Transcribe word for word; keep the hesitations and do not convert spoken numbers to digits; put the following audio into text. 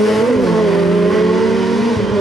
(no speech)